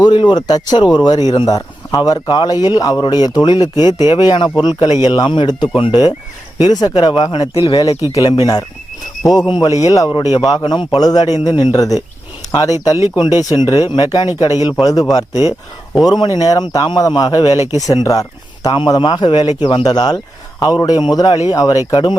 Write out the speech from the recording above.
ஊரில் ஒரு தச்சர் ஒருவர் இருந்தார். அவர் காலையில் அவருடைய தொழிலுக்கு தேவையான பொருட்களை எல்லாம் எடுத்துக்கொண்டு இருசக்கர வாகனத்தில் வேலைக்கு கிளம்பினார். போகும் வழியில் அவருடைய வாகனம் பழுதடைந்து நின்றது. அதை தள்ளிக்கொண்டே சென்று மெக்கானிக் கடையில் பழுது பார்த்து 1 மணி நேரம் தாமதமாக வேலைக்கு சென்றார். தாமதமாக வேலைக்கு வந்ததால் அவருடைய முதலாளி அவரை கடுமையாக